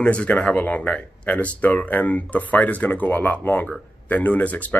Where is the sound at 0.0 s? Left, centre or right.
Centre.